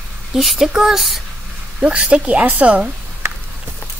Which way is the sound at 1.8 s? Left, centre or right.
Centre.